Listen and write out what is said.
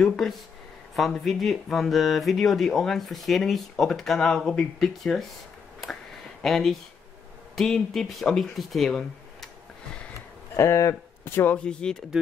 Bloopers van de video die onlangs verschenen is op het kanaal Robin Pictures. En dat is 10 tips om iets te stelen. Zoals je ziet.